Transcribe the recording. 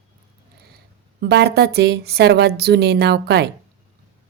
भारताचे सर्वात जुने नाव काय?